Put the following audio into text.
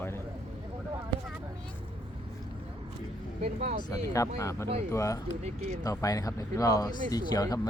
เป็นว่าว สวัสดีครับมาดูตัว อยู่ในเกณฑ์ ต่อไปนะครับเป็นว่าวสีเขียวครับ.